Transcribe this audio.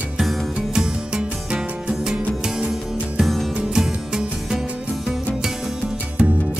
(no speech)